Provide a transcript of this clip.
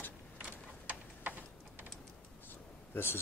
So this is